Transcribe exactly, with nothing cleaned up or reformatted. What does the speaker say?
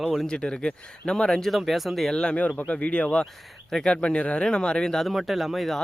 ஒளிஞ்சிட்டு இருக்கு. நம்ம ரஞ்சிதம் பேசுனது எல்லாமே ஒரு பக்கம் வீடியோவாக ரெக்கார்ட் பண்ணிடுறாரு நம்ம அரவிந்த். அது மட்டும் இல்லாமல் இது.